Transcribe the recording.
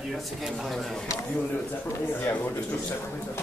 What's the game plan? You want to do it separately? Yeah, we'll just do it separately.